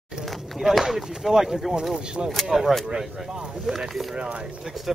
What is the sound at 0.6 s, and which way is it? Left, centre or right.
Speech, centre.